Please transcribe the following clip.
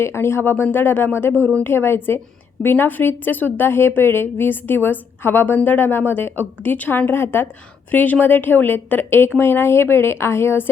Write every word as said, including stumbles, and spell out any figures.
आणि हवाबंद डब्यामध्ये भरून ठेवायचे. बिना फ्रीजचे सुद्धा हे पेढे वीस दिवस हवाबंद डब्यामध्ये अगदी छान राहतात. फ्रीजमध्ये ठेवले तर एक महिना हे पेढे आहे असे.